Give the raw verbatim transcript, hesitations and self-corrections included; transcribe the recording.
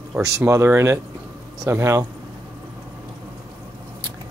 or smothering it somehow.